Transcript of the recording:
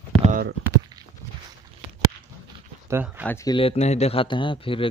और तो आज के लिए इतने ही दिखाते हैं, फिर।